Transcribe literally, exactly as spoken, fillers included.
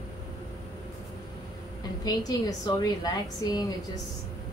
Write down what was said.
And painting is so relaxing. It just